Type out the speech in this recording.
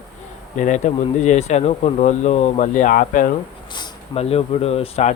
నేనైతే ముందు చేశాను, కొన్ని రోజులు మళ్ళీ ఆపాను, మళ్ళీ ఇప్పుడు స్టార్ట్.